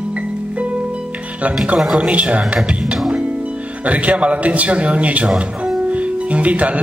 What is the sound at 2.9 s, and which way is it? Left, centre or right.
Music, centre.